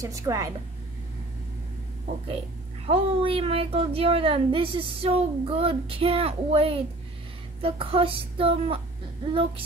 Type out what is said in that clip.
Subscribe. Okay. Holy Michael Jordan, this is so good. Can't wait. The custom looks.